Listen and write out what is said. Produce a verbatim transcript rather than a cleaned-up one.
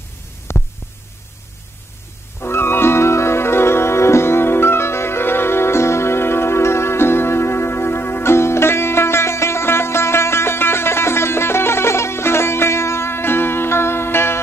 (no speech)